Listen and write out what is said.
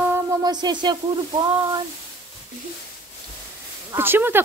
Mama səsə qurban. Почему так?